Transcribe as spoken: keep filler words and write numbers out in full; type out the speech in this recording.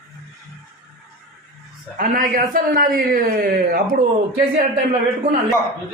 ఆ నాకు అసలు నాది అప్పుడు కేసీఆర్ టైంలో పెట్టుకున్నాను.